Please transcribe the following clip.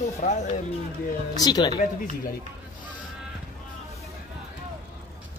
Siclari. Di Siclari.